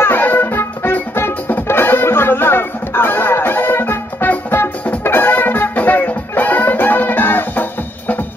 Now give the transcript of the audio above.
We're gonna love our lives. Yeah.